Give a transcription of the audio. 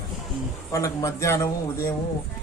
వాళ్ళకి మధ్యాహ్నము, ఉదయము.